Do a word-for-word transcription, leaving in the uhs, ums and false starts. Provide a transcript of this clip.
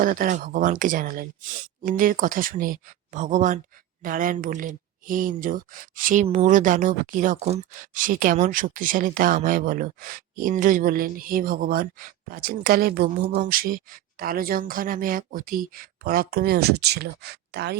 কথা তারা ভগবানকে জানালেন। ইন্দ্রের কথা শুনে ভগবান নারায়ণ বললেন, হে ইন্দ্র, সেই মূঢ় দানব কী রকম, সে কেমন শক্তিশালী তা আমায় বলো। ইন্দ্র বললেন, হে ভগবান, প্রাচীনকালে ব্রহ্মবংশে তালজঙ্ঘা নামে এক অতি পরাক্রমী অসুর ছিল। তারই।